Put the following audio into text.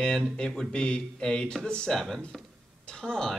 And it would be a to the seventh times.